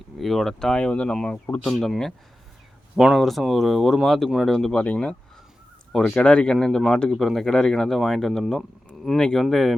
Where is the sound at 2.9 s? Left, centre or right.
Centre.